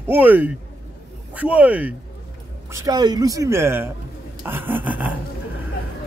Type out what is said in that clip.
Oi! Oi! Sky, lusim ya.